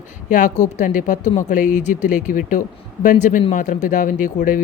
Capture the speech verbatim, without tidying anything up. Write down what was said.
യാക്കോബ് തന്റെ പത്തു മക്കളെ ഈജിപ്തിലേക്ക് വിട്ടു. ബെഞ്ചമിൻ മാത്രം പിതാവിന്റെ കൂടെ.